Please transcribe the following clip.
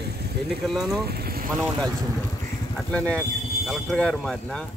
ఎన్నికల్లోనూ మనం ఉండాల్సిందే. అట్లనే కలెక్టర్ గారు మారినా.